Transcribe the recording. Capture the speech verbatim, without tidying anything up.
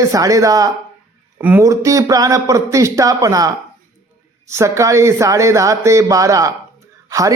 साडेदहा मूर्ती प्राण प्रतिष्ठापना. सकाळी साडेदहा ते बारा. हरी.